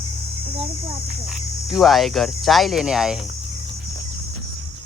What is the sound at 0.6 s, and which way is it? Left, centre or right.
Speech, right.